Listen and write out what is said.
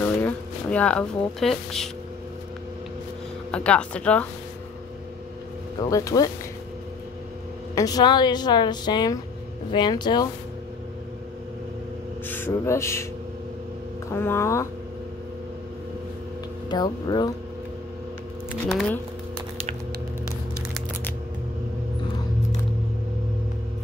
Earlier. We got a Vulpix, a Gothita, a Litwick, and some of these are the same. Vantil, Trubbish, Komala, Delbru, Gumi.